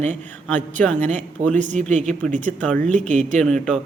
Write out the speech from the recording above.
അച്ചു അങ്ങനെ പോലീസ് ജീപ്പിലേക്ക് പിടിച്ച് തള്ളി കയറ്റുകയാണ് കേട്ടോ.